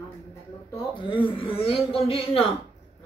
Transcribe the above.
Nagluto. Kundi na.